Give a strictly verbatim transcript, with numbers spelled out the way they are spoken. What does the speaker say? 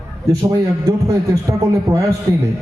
যে সবাই একজোট হয়ে চেষ্টা করলে, প্রয়াস নিলে।